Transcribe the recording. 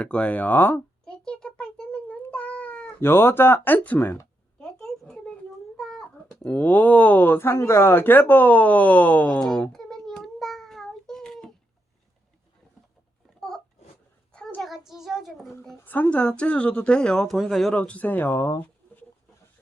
거예요. 여자 스파이더맨 온다. 여자 앤트맨. 여자 앤트맨 온다. 오, 상자 개봉. 앤트맨이 온다. 예. 상자가 찢어졌는데. 상자 찢어줘도 돼요. 동이가 열어주세요.